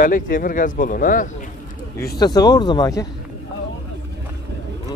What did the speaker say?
Temir gaz balon, ha? 100 ta sig'averdimi aka?